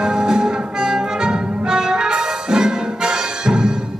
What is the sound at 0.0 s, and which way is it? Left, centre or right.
Music, centre.